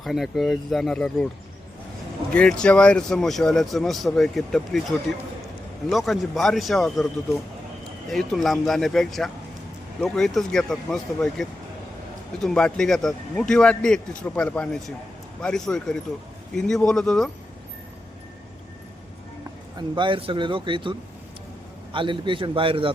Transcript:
दवाखान्याकडे जाणारा रोड. गेटच्या बाहेर समोसेवाल्याचं मस्तपैकी टपरी छोटी, लोकांची भारी सेवा करतो तो. इथून लांब जाण्यापेक्षा लोक इथंच घेतात मस्तपैकी. इथून बाटली घेतात, मोठी बाटली 31 रुपयाला पाण्याची. भारी सोय करीतो. हिंदी बोलत होतो. आणि बाहेर सगळे लोक इथून आलेले पेशंट बाहेर जातात.